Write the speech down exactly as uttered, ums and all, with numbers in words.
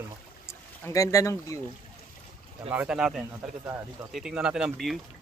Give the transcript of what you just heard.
Ang ganda ng view. Kaya makita natin, natalikod tayo dito. Titingnan natin ang view.